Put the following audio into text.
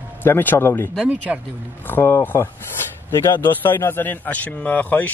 دمی چاردولی. دمی چاردولی. خب، خب. دیگه دوستای نازنین، از شما خواهش.